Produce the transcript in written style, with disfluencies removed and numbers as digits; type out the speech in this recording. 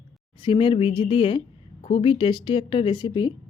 সিমের বীজ দিয়ে খুবই টেস্টি একটা রেসিপি।